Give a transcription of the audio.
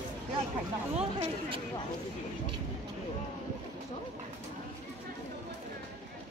不要踩到。